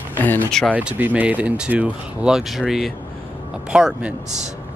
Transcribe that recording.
and tried to be made into luxury apartments.